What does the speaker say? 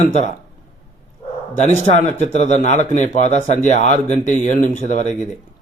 ನಂತರ ಧನಿಷ್ಠಾ ನಕ್ಷತ್ರದ 4ನೇ ಪಾದ ಸಂಜೆ 6:07 ನಿಮಿಷದವರೆಗಿದೆ.